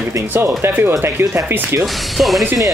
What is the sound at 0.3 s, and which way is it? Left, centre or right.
Speech, right.